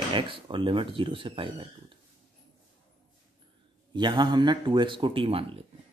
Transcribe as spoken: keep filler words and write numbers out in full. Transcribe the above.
X और limit zero से pi by two. यहाँ हम ना टू एक्स को टी मान लेते हैं।